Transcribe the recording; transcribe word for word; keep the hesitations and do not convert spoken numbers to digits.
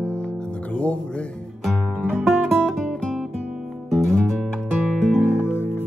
And the glory.